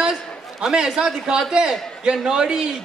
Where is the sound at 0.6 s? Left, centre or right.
Centre.